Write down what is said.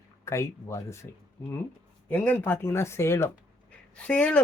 கை வரிசை. எங்கன்னு பார்த்தீங்கன்னா சேலம். சேலம்.